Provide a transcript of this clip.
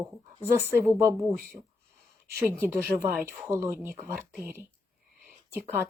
За сиву бабусю, що дні доживають в холодній квартирі. Тікати.